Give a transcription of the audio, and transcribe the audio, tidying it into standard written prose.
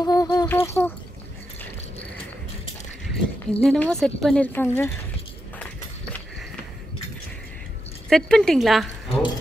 என்னென்னமோ செட் பண்ணியிருக்காங்க. செட் பண்ணிட்டீங்களா?